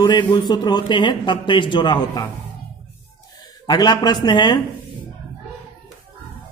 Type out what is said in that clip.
जोड़े गुणसूत्र होते हैं तब 23 जोड़ा होता है। अगला प्रश्न है।